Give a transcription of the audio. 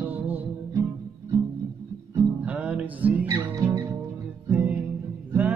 Soul. Honey's the only thing.